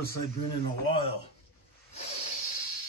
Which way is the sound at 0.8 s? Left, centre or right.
Centre.